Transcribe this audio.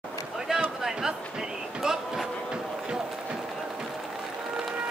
それでは行います。レディーゴー。